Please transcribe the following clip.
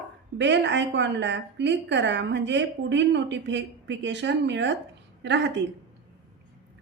Bell आयकॉनला click करा, म्हणजे पुढील नोटिफिकेशन मिळत राहतील.